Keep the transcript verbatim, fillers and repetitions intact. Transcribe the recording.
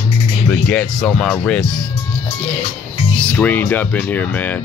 Baguettes on my wrist. Screened up in here, man.